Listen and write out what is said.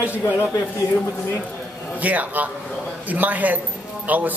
You got up after you hit him with the knee? Yeah, in my head, I was.